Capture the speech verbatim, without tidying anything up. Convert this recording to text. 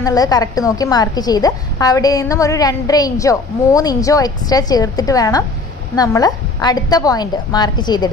എന്നുള്ളത് കറക്റ്റ് നോക്കി മാർക്ക് ചെയ്ത് അവിടെ നിന്നും ഒരു രണ്ടര ഇഞ്ചോ മൂന്ന് ഇഞ്ചോ എക്സ്ട്രാ ചേർത്തിട്ട് വേണം നമ്മൾ അടുത്ത പോയിന്റ് മാർക്ക് ചെയ്തെടുക്കാൻ.